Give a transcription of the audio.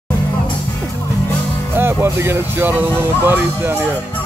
I wanted to get a shot of the little buddies down here.